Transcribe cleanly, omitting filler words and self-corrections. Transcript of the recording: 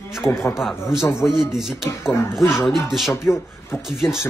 Je comprends pas. Vous envoyez des équipes comme Bruges en Ligue des Champions pour qu'ils viennent se